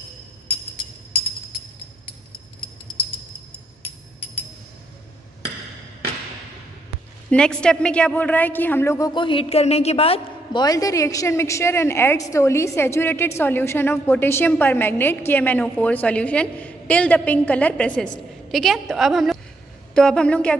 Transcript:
Next step में क्या बोल रहा है कि हम लोगों को हीट करने के बाद boil the reaction mixture and add slowly saturated solution of potassium permanganate KMnO4 solution till the pink colour persist. ठीक है, तो अब हम लोग क्या